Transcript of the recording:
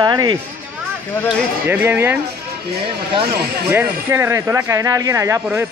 Dani. ¿Qué más, David? Bien, bien, bien. Bien, bacano. Bien, es que le reventó la cadena a alguien allá, por